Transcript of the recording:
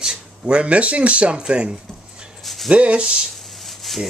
We're missing something. This